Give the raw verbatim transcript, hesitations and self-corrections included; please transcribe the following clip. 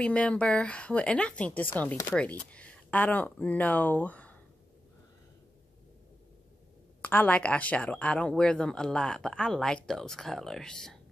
Remember, and I think this is gonna be pretty. I don't know. I like eyeshadow. I don't wear them a lot, but I like those colors.